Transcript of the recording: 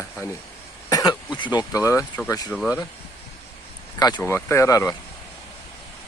Hani uç noktalara, çok aşırılara kaçmamakta yarar var.